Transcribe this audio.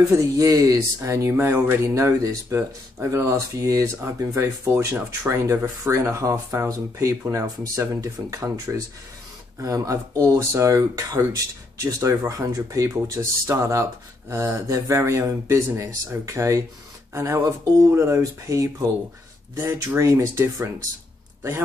Over the years, and you may already know this, but over the last few years, I've been very fortunate. I've trained over 3,500 people now from 7 different countries. I've also coached just over 100 people to start up their very own business, okay? And out of all of those people, their dream is different. They have